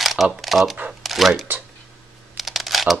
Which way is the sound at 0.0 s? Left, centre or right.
Centre.